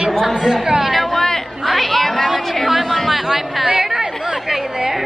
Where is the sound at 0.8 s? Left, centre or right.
Centre.